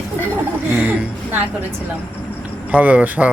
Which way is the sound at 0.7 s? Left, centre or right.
Right.